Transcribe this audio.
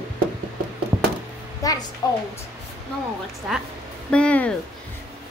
That is old. No one likes that. Boo.